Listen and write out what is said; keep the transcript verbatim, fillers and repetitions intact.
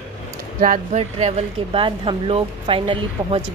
रात भर ट्रैवल के बाद हम लोग फाइनली पहुंच।